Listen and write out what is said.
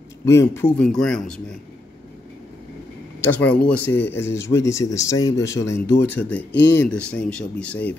We're in proven grounds, man. That's why the Lord said, as it is written, he said, the same that shall endure to the end, the same shall be saved.